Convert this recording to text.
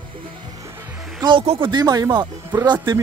Gledaj koliko dima ima, brate mi.